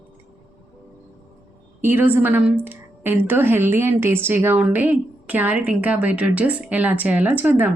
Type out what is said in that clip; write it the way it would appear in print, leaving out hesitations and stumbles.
ఈరోజు మనం ఎంతో హెల్దీ అండ్ టేస్టీగా ఉండే క్యారెట్ ఇంకా బీట్రూట్ జ్యూస్ ఎలా చేయాలో చూద్దాం.